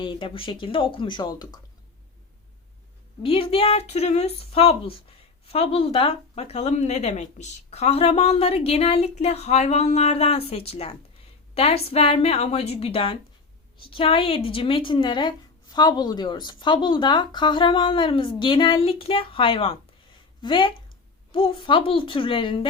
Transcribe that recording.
De bu şekilde okumuş olduk. Bir diğer türümüz fable. Fable da bakalım ne demekmiş. Kahramanları genellikle hayvanlardan seçilen, ders verme amacı güden hikaye edici metinlere fable diyoruz. Fable'da kahramanlarımız genellikle hayvan ve bu fable türlerinde.